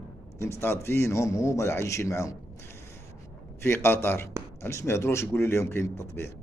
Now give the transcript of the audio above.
اللي مستضيفينهم هما عايشين معاهم في قطر، علاش ما يهضروش يقولوا لهم كاين التطبيع؟